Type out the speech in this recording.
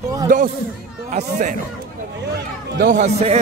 2-0. 2-0.